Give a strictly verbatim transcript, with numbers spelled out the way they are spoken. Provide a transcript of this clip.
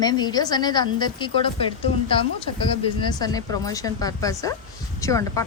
మేము వీడియోస్ అనేది అందరికీ కూడా పెడుతూ ఉంటాము చక్కగా బిజినెస్ అనే ప్రమోషన్ పర్పస్. చూడండి.